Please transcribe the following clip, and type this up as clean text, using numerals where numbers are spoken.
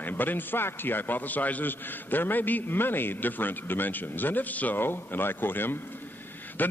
But in fact, he hypothesizes, there may be many different dimensions. And if so, and I quote him, then